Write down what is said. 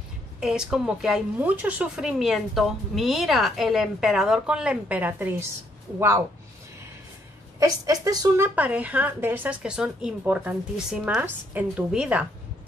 Es como que hay mucho sufrimiento. Mira, el emperador con la emperatriz. ¡Wow! Esta es una pareja de esas que son importantísimas en tu vida.